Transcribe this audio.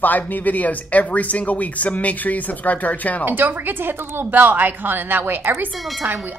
5 new videos every single week, so make sure you subscribe to our channel. And don't forget to hit the little bell icon, and that way every single time we